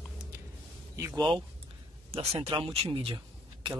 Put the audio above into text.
Igual da central multimídia, que ela